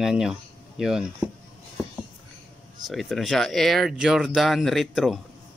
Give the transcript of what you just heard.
Tingnan nyo. Yun. So ito na siya, Air Jordan Retro.